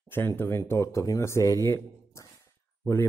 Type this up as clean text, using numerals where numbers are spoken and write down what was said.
128 prima serie. Volevo